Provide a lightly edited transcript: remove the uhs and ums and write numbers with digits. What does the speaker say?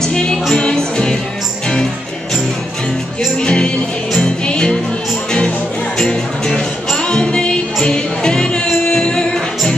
Take my sweater. Your head is aching. I'll make it better.